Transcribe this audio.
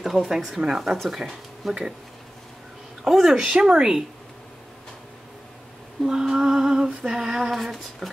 The whole thing's coming out. That's okay. Look at. Oh, they're shimmery. Love that.